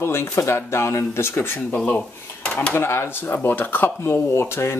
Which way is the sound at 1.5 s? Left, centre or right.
Left.